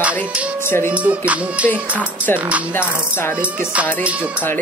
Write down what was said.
सारे शरिंदों के मुंह पे, हाँ शर्मिंदा है सारे के सारे जो खड़े।